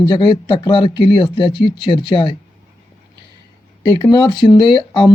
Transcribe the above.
यांच्याकडे तक्रार केली असल्याची चर्चा आहे. एकनाथ शिंदे.